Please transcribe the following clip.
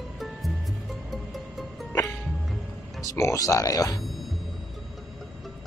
Smusa la yo.